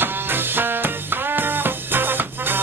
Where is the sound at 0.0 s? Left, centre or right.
Right.